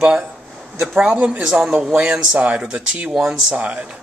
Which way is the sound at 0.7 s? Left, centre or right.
Centre.